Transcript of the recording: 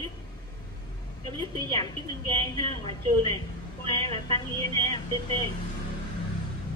Cho biết suy giảm chức năng gan ha, ngoại trừ này, câu A là tăng INR PT.